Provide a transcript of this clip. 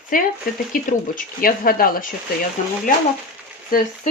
Це такі трубочки. Я згадала, що це я замовляла. Це все.